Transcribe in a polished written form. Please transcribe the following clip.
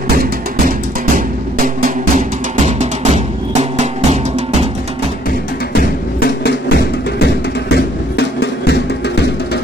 (no speech)